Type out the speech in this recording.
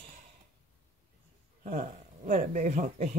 Huh, what a big honker.